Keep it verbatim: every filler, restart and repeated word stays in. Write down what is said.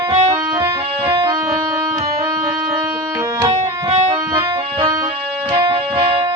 (no speech)